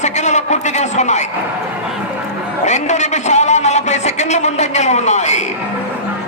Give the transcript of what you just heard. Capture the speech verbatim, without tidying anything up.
సెకండ్లలో పూర్తి చేసుకున్నాయి. రెండు నిమిషాల నలభై సెకండ్లు ముందంజలో ఉన్నాయి.